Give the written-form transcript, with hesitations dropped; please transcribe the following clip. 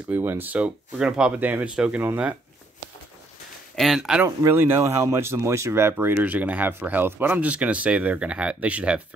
Wins. So we're going to pop a damage token on that. And I don't really know how much the Moisture Vaporators are going to have for health, but I'm just going to say they should have